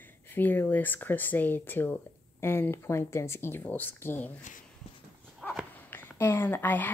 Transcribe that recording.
Fearless crusade to end Plankton's evil scheme. And I